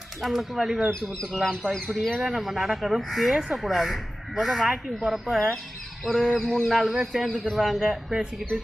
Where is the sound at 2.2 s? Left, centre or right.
Centre.